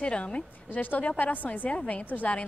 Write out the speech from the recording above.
Shirame, gestor de operações e eventos da Arena.